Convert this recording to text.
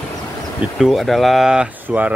Itu adalah suara.